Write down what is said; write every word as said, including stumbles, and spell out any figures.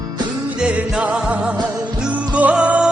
그대 날 두고.